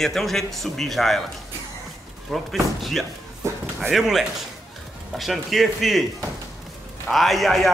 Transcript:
Tem até um jeito de subir já ela aqui. Pronto pra esse dia. Aê, moleque. Tá achando que, fi? Ai, ai, ai.